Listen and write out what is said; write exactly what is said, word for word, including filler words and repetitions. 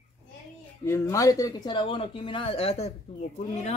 Y el Mario tiene que echar abono aquí, mira, allá está tu bocul, mira.